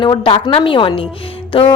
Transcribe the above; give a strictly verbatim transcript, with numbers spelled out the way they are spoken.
ওর ডাকনামই অনি। তো।